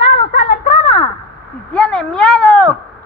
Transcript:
Lado está la entrada. Si tiene miedo.